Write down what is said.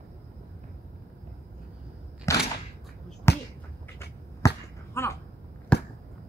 99. 하나.